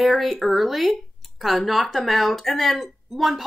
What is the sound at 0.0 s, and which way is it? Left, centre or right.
Speech, centre.